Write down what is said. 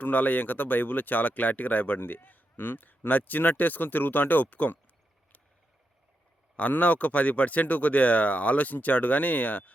ఉండాలో ఏం కథ బైబిల్లో చాలా క్లారిటీగా రాయబడింది. నచ్చినట్టు వేసుకొని తిరుగుతా అంటే ఒప్పుకోం. అన్న ఒక 10% కొద్దిగా ఆలోచించాడు కానీ.